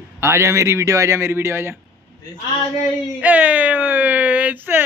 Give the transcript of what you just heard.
आजा मेरी वीडियो, आजा मेरी वीडियो, आजा। आ गई। ए।